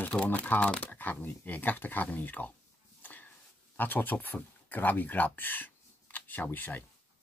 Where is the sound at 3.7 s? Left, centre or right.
Left.